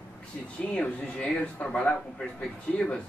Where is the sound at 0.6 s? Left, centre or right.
Centre.